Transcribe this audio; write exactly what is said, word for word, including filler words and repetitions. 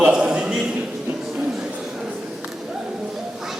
Ласка, зійдіть.